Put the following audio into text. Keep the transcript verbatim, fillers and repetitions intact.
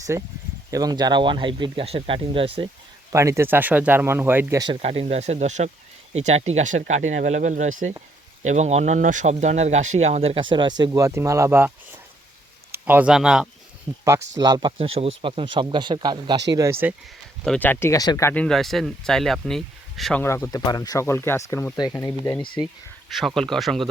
এবং যারা one hybrid ঘাসের কাটিং রয়েছে, পানিতে চাষ হয় জার্মান হোয়াইট ঘাসের কাটিং রয়েছে। দর্শক, এই চারটি ঘাসের কাটিং অ্যাভেলেবেল রয়েছে এবং অন্যান্য সব ধরনের ঘাসই আমাদের কাছে রয়েছে। গুয়াতেমালা বা অজানা পাক, লাল পাকচং, সবুজ পাকচং সব ঘাসের ঘাসই রয়েছে। তবে চারটি ঘাসের কাটিং রয়েছে, চাইলে আপনি সংগ্রহ করতে পারেন। সকলকে আজকের মতো এখানেই বিদায় নিচ্ছি। সকলকে অসংখ্য।